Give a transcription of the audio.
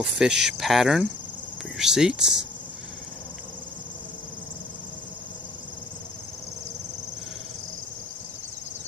Fish pattern for your seats.